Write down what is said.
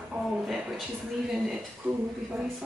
All of it, which is leaving it to cool before you